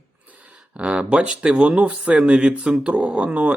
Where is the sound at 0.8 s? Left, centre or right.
Right.